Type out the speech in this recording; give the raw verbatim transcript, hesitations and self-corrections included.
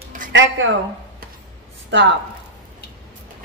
Echo, stop.